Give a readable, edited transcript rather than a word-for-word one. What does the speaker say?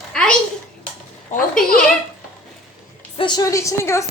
Ay. Oldu mu? Size şöyle içini göstereyim.